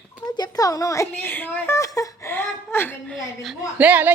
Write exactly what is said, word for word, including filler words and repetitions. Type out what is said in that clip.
เจ็บท้องหน่อย ลีกน้อยโอ๊ยเป็นเมื่อยเป็นง่วง แล้วแล้ว.